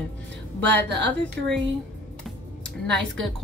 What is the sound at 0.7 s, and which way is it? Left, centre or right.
Speech, right.